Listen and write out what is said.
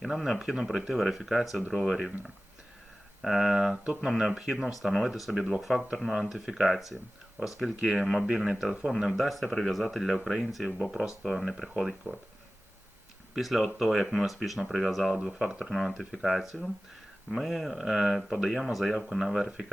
І нам необхідно пройти верифікацію другого рівня. Тут нам необхідно встановити собі двохфакторну аутентифікацію, оскільки мобільний телефон не вдасться прив'язати для українців, бо просто не приходить код. Після того, як ми успішно прив'язали двофакторну аутентифікацію, ми подаємо заявку на верифікацію.